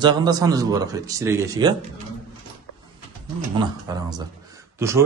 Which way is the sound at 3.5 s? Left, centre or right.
Centre.